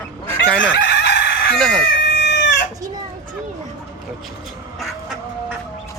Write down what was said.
China চীনা হাঁস। চীনা। আচ্ছা।